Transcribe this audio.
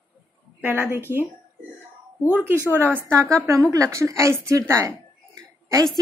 पहला देखिए, पूर्व किशोर अवस्था का प्रमुख लक्षण अस्थिरता है।